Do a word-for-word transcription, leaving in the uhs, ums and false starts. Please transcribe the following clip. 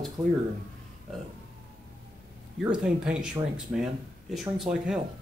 It's clear. And uh, urethane paint shrinks, man. It shrinks like hell.